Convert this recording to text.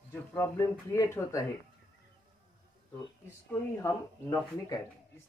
जो problem create होता है तो इसको ही हम नॉकनी कहते हैं।